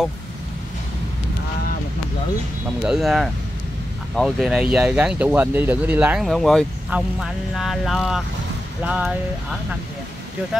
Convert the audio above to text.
À, 1 năm rưỡi. Năm rưỡi ha. Thôi kỳ này về gắng trụ hình đi, đừng có đi láng nữa ông ơi. Ông anh lo ở Nam Việt chưa tới.